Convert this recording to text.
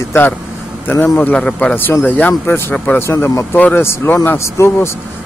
Visitar. Tenemos la reparación de jumpers, reparación de motores, lonas, tubos.